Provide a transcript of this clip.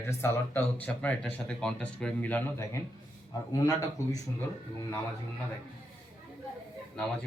এটার সালোয়ারটা হচ্ছে আপনার এটার সাথে কন্ট্রাস্ট করে মিলানো, দেখেন। আর ওড়নাটা খুবই সুন্দর এবং নামাজি ওড়না, দেখেন নামাজি।